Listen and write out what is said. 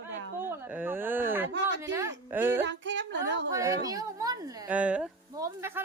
เออ เออ หนังเข้มเลยเนาะ คอยมิวม่อนเลย เออ โมมไปเข้า